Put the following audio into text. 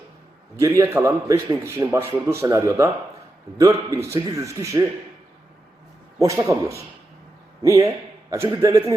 Geriye kalan 5000 kişinin başvurduğu senaryoda 4800 kişi boşta kalıyor. Niye? Ya çünkü devletin